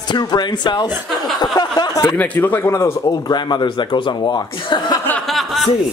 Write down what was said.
Two brain cells. Big Nick, you look like one of those old grandmothers that goes on walks. See.